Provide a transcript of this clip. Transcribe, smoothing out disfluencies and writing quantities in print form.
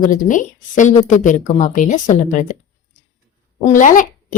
செல்வத்தை பெருக்கும் அப்படின்னு சொல்லப்படுது. உங்களால